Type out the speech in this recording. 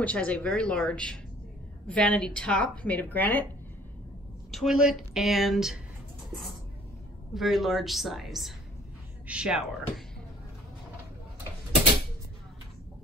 Which has a very large vanity top made of granite, toilet, and very large size shower.